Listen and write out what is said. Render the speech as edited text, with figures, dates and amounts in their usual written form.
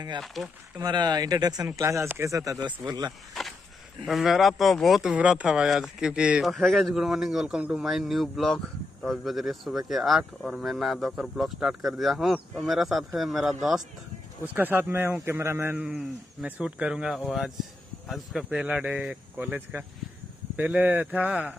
आपको तुम्हारा introduction class आज कैसा था दोस्त बोलना? मेरा तो बहुत बुरा था भाई आज, क्योंकि तो है guys, good morning, welcome to my new blog. तो अभी बज रही है सुबह के 8 और मैं नहा धोकर ब्लॉग स्टार्ट कर दिया हूँ। तो मेरा साथ है मेरा दोस्त, उसका साथ मैं हूँ कैमरामैन, मैं शूट करूँगा। और आज उसका पहला डे कॉलेज का, पहले था।